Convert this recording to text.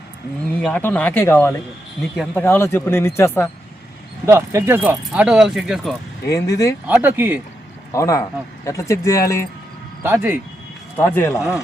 నీ ఆటో నాకే కావాలి. నీకు ఎంత కావాలో చెప్పు, నేను ఇచ్చేస్తా. ఇదో చెక్ చేసుకో, ఆటో వాళ్ళు చెక్ చేసుకో. ఏంది ఇది? ఆటోకి. అవునా? ఎట్లా చెక్ చేయాలి? స్టార్ట్ చేయి. స్టార్ట్ చేయాలా?